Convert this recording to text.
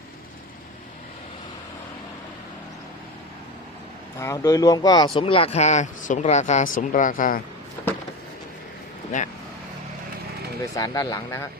โดยรวมก็สมราคา สมราคา สมราคา เนี่ย ห้องโดยสารด้านหลังนะฮะ